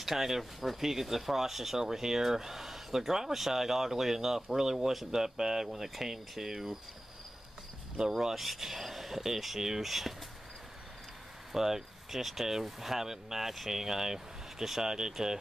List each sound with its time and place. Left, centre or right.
0.0 s speech: centre
8.4 s speech: centre
11.5 s speech: centre